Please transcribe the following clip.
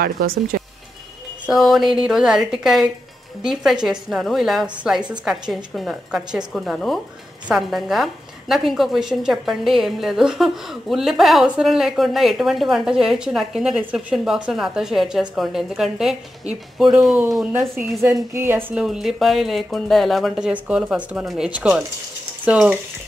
వాడి కోసం. సో నేను ఈరోజు అరటికాయ డీప్ ఫ్రై చేస్తున్నాను. ఇలా స్లైసెస్ కట్ చేసుకున్నాను సన్నంగా. నాకు ఇంకొక విషయం చెప్పండి, ఏం లేదు, ఉల్లిపాయ అవసరం లేకుండా ఎటువంటి వంట చేయొచ్చు నాకు కింద డిస్క్రిప్షన్ బాక్స్లో నాతో షేర్ చేసుకోండి. ఎందుకంటే ఇప్పుడు ఉన్న సీజన్కి అసలు ఉల్లిపాయ లేకుండా ఎలా వంట చేసుకోవాలో ఫస్ట్ మనం నేర్చుకోవాలి. సో.